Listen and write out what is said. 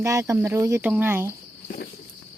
ได้ก็ไม่รู้อยู่ตรงไหน